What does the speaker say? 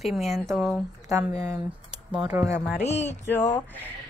Pimiento también morrón amarillo.